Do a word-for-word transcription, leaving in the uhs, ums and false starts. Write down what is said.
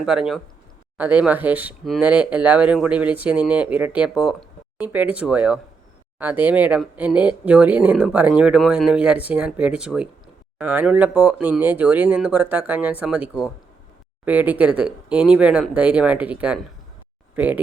പറഞ്ഞു. അതേ മഹേഷ്, ഇന്നലെ എല്ലാവരും കൂടി വിളിച്ച് നിന്നെ വിരട്ടിയപ്പോൾ നീ പേടിച്ചു പോയോ? അതേ മേഡം, എന്നെ ജോലിയിൽ നിന്നും പറഞ്ഞു വിടുമോ എന്ന് വിചാരിച്ച് ഞാൻ പേടിച്ചുപോയി. ഞാനുള്ളപ്പോൾ നിന്നെ ജോലിയിൽ നിന്ന് പുറത്താക്കാൻ ഞാൻ സമ്മതിക്കുമോ? പേടിക്കരുത്, ഇനി വേണം ധൈര്യമായിട്ടിരിക്കാൻ. പേടി.